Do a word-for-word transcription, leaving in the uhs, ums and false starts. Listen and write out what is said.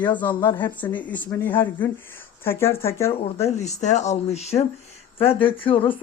Yazanlar hepsini ismini her gün teker teker orada listeye almışım ve döküyoruz.